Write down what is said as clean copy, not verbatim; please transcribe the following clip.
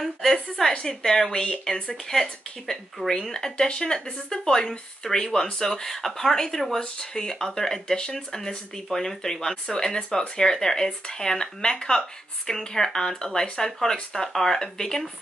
This is actually their wee Insta-Kit Keep It Green edition. This is the volume 3 one. So apparently there was 2 other editions and this is the volume 3 one. So in this box here there is 10 makeup, skincare and lifestyle products that are vegan.